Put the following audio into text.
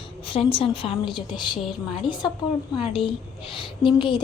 Friends and family ಜೊತೆ share ಮಾಡಿ, support ಮಾಡಿ. ನಿಮಗೆ.